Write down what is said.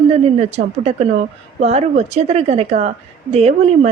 నిన్ను చంపుటకును వారు వచ్చెదరు గనక దేవుని.